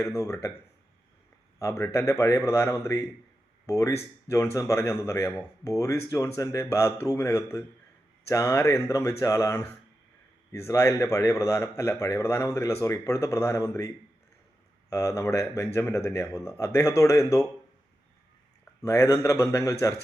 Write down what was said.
Britain. ആ ബ്രിട്ടന്റെ പഴയ പ്രധാനമന്ത്രി ബോറിസ് ജോൺസൺ പറഞ്ഞെന്തെന്നറിയാമോ? ബോറിസ് ജോൺസന്റെ ബാത്റൂമിനകത്ത് ചാരയന്ത്രം വെച്ച ആളാണ് ഇസ്രായേലിന്റെ പഴയ പ്രധാനമന്ത്രിയല്ല, സോറി, ഇപ്പോഴത്തെ പ്രധാനമന്ത്രി നമ്മുടെ ബെഞ്ചമിൻ നെതന്യാഹു എന്ന്. അദ്ദേഹത്തോട് എന്തോ നയതന്ത്ര ബന്ധങ്ങൾ ചർച്ച